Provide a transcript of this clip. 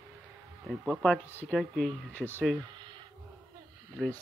Then